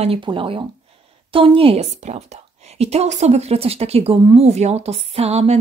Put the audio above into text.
Manipulują. To nie jest prawda. I te osoby, które coś takiego mówią, to same